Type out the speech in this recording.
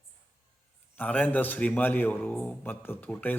ನಾರಾಯಣ ದಾಸ್ ಶ್ರೀಮಾಲಿಯವರು ಮತ್ತು ತೋಟಯ್ಯ.